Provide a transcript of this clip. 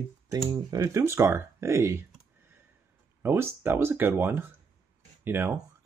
Thing, Doomskar. Hey, that was a good one. You know,